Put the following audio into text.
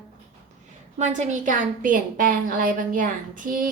มันจะมีการเปลี่ยนแปลงอะไรบางอย่างที่